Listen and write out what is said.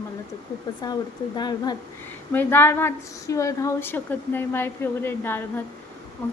मला तर खूपच आवडतो डाळ भात. म्हणजे डाळ भात शिवाय राहू शकत नाही. माय फेवरेट डाळ भात. मग.